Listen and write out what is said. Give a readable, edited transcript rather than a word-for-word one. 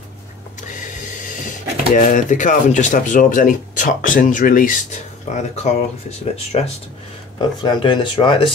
Yeah, the carbon just absorbs any toxins released by the coral if it's a bit stressed. Hopefully I'm doing this right.